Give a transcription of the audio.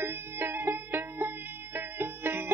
(no speech)